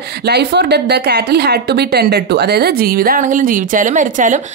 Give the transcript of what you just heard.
Life or death, the cattle had to be tended to. അതായത് ജീവിതമാണെങ്കിലും ജീവിച്ചാലും മരിച്ചാലും.